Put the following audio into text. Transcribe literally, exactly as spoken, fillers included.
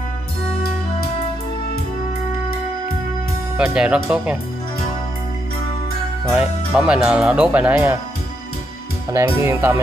Có chạy rất tốt nha. Đấy, bấm bài nào là đốt bài nấy nha. Anh em cứ yên tâm.